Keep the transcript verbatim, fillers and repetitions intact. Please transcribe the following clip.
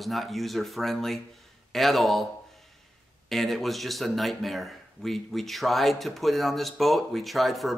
Not user-friendly at all, and it was just a nightmare. We, we tried to put it on this boat. We tried for